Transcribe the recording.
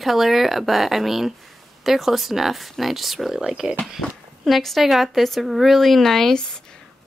Color, but I mean, they're close enough, and I just really like it. Next, I got this really nice